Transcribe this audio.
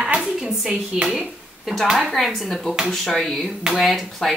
As you can see here, the diagrams in the book will show you where to place